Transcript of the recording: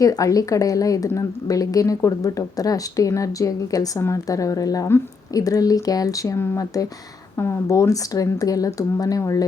ಹಳ್ಳಿ ಕಡೆ ಎಲ್ಲ ಇದನ್ನು ಬೆಳಗ್ಗೆನೇ ಕುಡಿದ್ಬಿಟ್ಟು ಹೋಗ್ತಾರೆ, ಅಷ್ಟು ಎನರ್ಜಿಯಾಗಿ ಕೆಲಸ ಮಾಡ್ತಾರೆ ಅವರೆಲ್ಲ. ಇದರಲ್ಲಿ ಕ್ಯಾಲ್ಶಿಯಂ ಮತ್ತು ಬೋನ್ ಸ್ಟ್ರೆಂತ್ಗೆಲ್ಲ ತುಂಬಾ ಒಳ್ಳೆಯದು.